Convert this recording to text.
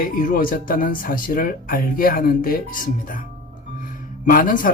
이루어졌다는 사실을 알게 하는 데 있습니다. 많은